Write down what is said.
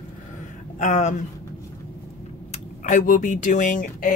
I will be doing